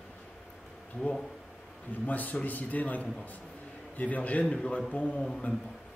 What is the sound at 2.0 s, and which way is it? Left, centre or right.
Speech, left.